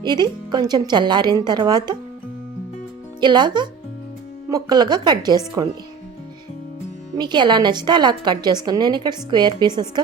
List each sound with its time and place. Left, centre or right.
0.0 s a woman's voice: centre
3.2 s a woman's voice: centre
7.2 s a woman's voice: centre